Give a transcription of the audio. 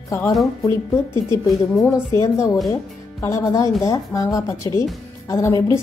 காரம், புளிப்பு, தித்திப்பு இது மூணும் சேர்ந்த ஒரு கலவை தான் இந்த மாங்காய் பச்சடி. அதை நம்ம எப்படி